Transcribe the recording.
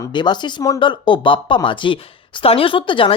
দেবাশিস মণ্ডল ও বাপ্পা মাঝি। স্থানীয় সূত্রে জানা।